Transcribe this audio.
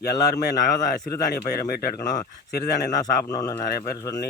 எல்லாருமே சிறுதானிய பயிரை மீட்டெடுக்கணும், சிறுதானியம் தான் சாப்பிடணுன்னு நிறைய பேர் சொல்லி.